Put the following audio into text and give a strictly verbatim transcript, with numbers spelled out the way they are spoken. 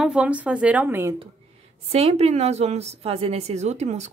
Não vamos fazer aumento. Sempre nós vamos fazer nesses últimos